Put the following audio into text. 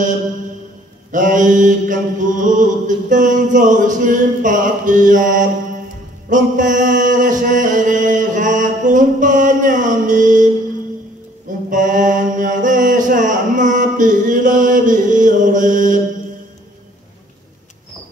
Gai cantu ti tenzo in simpatia, pronta de essere sa cumpagna mia, cumpagna de s'amabile fiore.